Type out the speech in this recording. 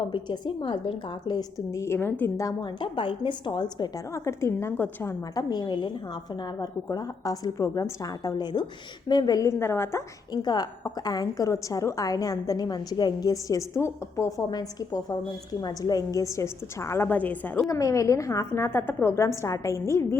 పంపించేసి మా హస్బెండ్కి ఆకలి వేస్తుంది, ఏమైనా తిందాము అంటే బయటనే స్టాల్స్ పెట్టారు, అక్కడ తినడానికి వచ్చాం అనమాట. మేము వెళ్ళిన half an hour వరకు కూడా అసలు ప్రోగ్రామ్ స్టార్ట్ అవ్వలేదు. మేము వెళ్ళిన తర్వాత ఇంకా ఒక యాంకర్ వచ్చారు. ఆయనే అందరినీ మంచిగా ఎంగేజ్ చేస్తూ పర్ఫార్మెన్స్కి పర్ఫార్మెన్స్కి మధ్యలో ఎంగేజ్ చేస్తూ చాలా బాగా చేశారు. ఇంకా మేము వెళ్ళిన half an hour తర్వాత ప్రోగ్రామ్ స్టార్ట్ అయింది.